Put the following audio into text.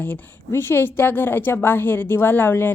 आहेत. विशेष त्या घराच्या बाहेर दिवा लावल्याने.